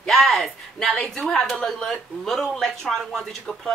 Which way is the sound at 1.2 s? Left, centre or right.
Centre.